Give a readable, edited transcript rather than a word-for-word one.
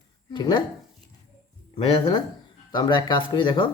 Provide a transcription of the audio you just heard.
ঠিক না? মাইনাস আছে না? তো আমরা এক কাজ করি, দেখো।